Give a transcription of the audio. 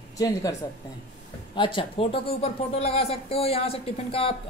Change कर सकते हैं। अच्छा, फोटो के ऊपर फोटो लगा सकते हो। यहाँ से टिफिन का आप